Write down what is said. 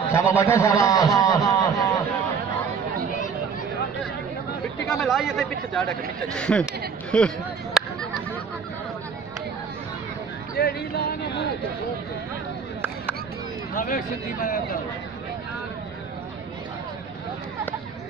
شاباش بیٹا، شاباش۔ مٹی کا میں لائی تے پچھے جا، پچھے۔